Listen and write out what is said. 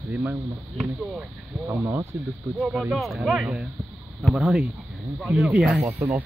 Vê mais um nosso, né? Tá o nosso dos putz, cara. Na moral aí. Que viagem. Nossa.